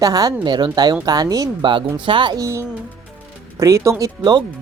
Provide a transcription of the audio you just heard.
Tahan, meron tayong kanin, bagong saing, pritong itlog.